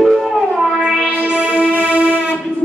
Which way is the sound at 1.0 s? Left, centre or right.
Right.